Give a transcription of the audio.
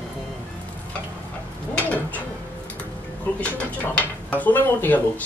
뭐 엄청 그렇게 싱겁진 않아. 소맥 먹을 때 그냥 먹지.